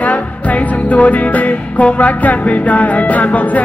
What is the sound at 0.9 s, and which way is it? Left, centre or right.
Music, left.